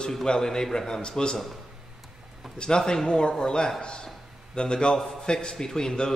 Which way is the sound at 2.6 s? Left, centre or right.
Left.